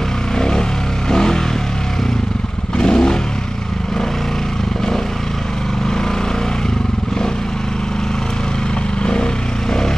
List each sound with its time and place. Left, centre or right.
0.4 s vehicle: left
1.1 s a sound: centre
2.8 s vehicle: left